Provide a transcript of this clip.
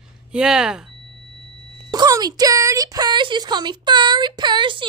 Yeah. Don't call me dirty Percy, just call me furry Percy.